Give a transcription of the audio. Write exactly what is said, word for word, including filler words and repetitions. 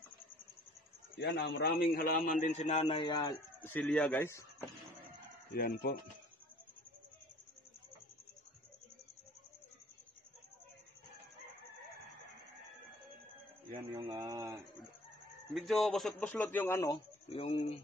Yan, ah, maraming halaman din si Nanay uh, Celia guys. Yan po. Yan yung uh, medyo buslot-buslot yung ano, yung